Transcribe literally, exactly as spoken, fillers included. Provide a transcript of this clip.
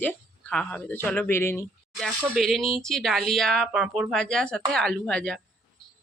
খাওয়া হবে। তো চলো বেড়ে নিই। দেখো বেড়ে নিয়েছি ডালিয়া, পাঁপড় ভাজা, সাথে আলু ভাজা।